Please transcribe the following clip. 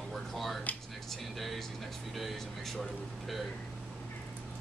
Work hard these next 10 days, these next few days, and make sure that we're prepared.